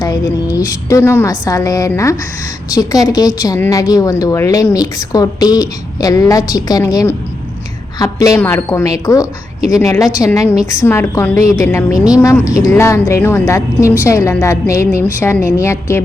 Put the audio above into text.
ಇದ್ದೀನಿ. ಇಷ್ಟೂ ಮಸಾಲೆಯನ್ನು ಚಿಕನ್ಗೆ ಚೆನ್ನಾಗಿ ಒಂದು ಒಳ್ಳೆ ಮಿಕ್ಸ್ ಕೊಟ್ಟು ಎಲ್ಲ ಚಿಕನ್ಗೆ ಅಪ್ಲೈ ಮಾಡ್ಕೊಬೇಕು. ಇದನ್ನೆಲ್ಲ ಚೆನ್ನಾಗಿ ಮಿಕ್ಸ್ ಮಾಡಿಕೊಂಡು ಇದನ್ನು ಮಿನಿಮಮ್ ಇಲ್ಲ ಅಂದ್ರೇನು ಒಂದು 10 ನಿಮಿಷ ಇಲ್ಲಾಂದ್ರೆ 15 ನಿಮಿಷ ನೆನೆಯೋಕ್ಕೆ.